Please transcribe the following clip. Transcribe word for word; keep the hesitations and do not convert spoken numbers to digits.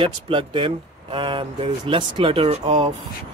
Gets plugged in and there is less clutter of.